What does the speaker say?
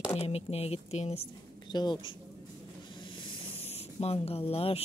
Pikniğe mikniğe gittiğinizde güzel olur. Mangallar.